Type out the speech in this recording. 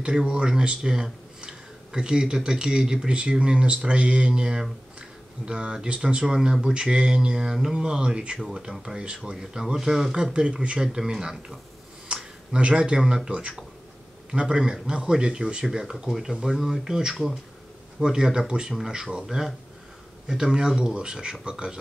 Тревожности, какие-то такие депрессивные настроения, да, дистанционное обучение, ну мало ли чего там происходит. А вот как переключать доминанту? Нажатием на точку. Например, находите у себя какую-то больную точку. Вот я, допустим, нашел, да? Это мне Агулов Саша показал.